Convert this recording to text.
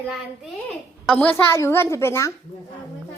หลานติ เอาเมื่อซาอยู่เพื่อนจะเป็นหยัง เมื่อ